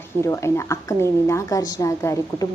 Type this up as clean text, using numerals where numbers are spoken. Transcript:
Hero అయిన అక్కినేని నాగార్జున గారి కుటుంబ.